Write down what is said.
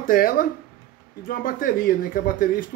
Tela e de uma bateria, né? Que a bateria